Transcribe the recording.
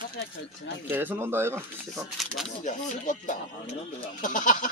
계속 논다, 이거. 씨발. 진짜 쓰겄다.